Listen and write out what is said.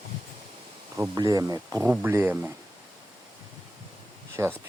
Проблеми, проблеми. Зараз.